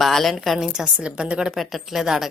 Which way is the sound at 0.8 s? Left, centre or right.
Right.